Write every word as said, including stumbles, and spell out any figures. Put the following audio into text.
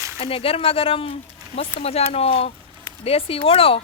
અને ગરમા ગરમ મસ્ત મજાનો દેશી ઓળો.